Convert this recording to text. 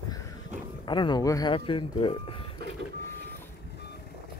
I don't know what happened, but.